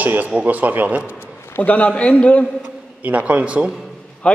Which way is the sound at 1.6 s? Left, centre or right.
Left.